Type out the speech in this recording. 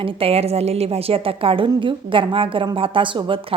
आणि तयार झालेली भाजी आता काढून घेऊ. गरमागरम भातासोबत.